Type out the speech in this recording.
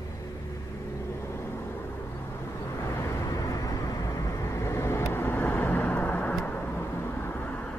(no speech)